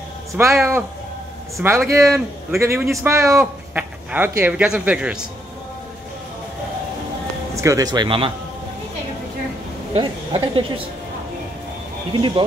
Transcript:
Smile. Smile again. Look at me when you smile. Okay, we got some pictures. Let's go this way, Mama. You take a picture. Go ahead. I got pictures. You can do both.